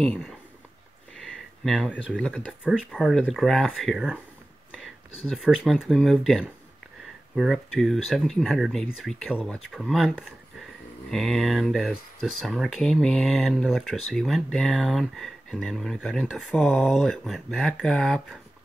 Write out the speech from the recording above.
Now, as we look at the first part of the graph here, this is the first month we moved in. We're up to 1,783 kilowatts per month. And as the summer came in, the electricity went down. And then when we got into fall, it went back up.